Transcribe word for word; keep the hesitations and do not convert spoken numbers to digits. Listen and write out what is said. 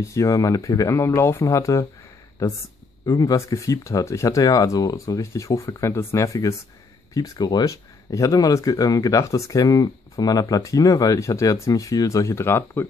Ich hier meine P W M am Laufen hatte, dass irgendwas gefiebt hat. Ich hatte ja also so ein richtig hochfrequentes, nerviges Piepsgeräusch. Ich hatte mal das ge-, ähm, gedacht, das käme von meiner Platine, weil ich hatte ja ziemlich viel solche Drahtbrücken.